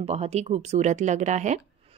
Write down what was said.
बहुत ही खूबसूरत लग रहा है।